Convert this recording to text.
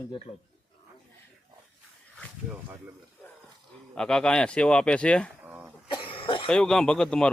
આ કાકા અહીંયા સેવા આપે છે. કયું ગામ ભગત તમારું?